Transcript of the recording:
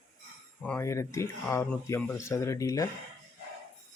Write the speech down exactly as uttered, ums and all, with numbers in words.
ஆயிரத்தி அறநூற்றி ஐம்பது சதுரடியில்.